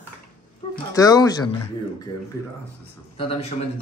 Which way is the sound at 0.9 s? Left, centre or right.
Centre.